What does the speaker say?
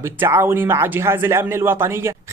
بالتعاون مع جهاز الأمن الوطني.